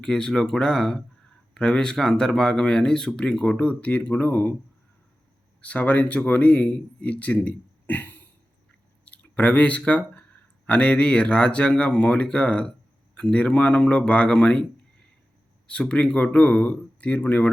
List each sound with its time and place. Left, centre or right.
0.0 s speech: centre
5.6 s speech: centre